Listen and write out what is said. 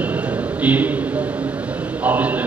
Team office.